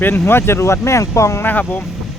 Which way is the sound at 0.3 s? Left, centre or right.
Left.